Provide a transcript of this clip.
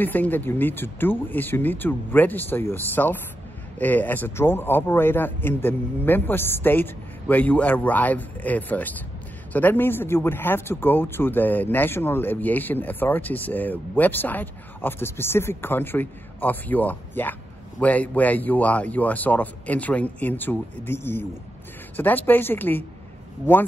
Thing that you need to do is you need to register yourself as a drone operator in the member state where you arrive first. So that means that you would have to go to the National Aviation Authority's website of the specific country of your, where you are sort of entering into the EU. So that's basically one.